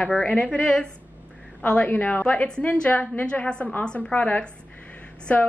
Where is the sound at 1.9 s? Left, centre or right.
Left.